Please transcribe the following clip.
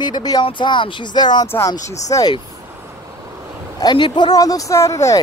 Need to be on time. She's there on time. She's safe. And you put her on the Saturday.